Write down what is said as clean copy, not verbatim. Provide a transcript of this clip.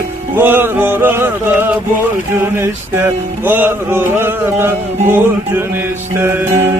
Var orada borcun iste, var orada borcun iste.